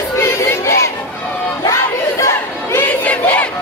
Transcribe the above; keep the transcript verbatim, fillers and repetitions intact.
Bizimdir. Yeryüzü bizimdir.